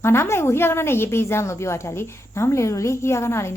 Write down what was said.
ငါနားမလည်ဘူးဟီရာဂနာနဲ့ရေးပေးစမ်းလို့ပြောရတာလေနားမလည်လို့လေဟီရာဂနာလေး။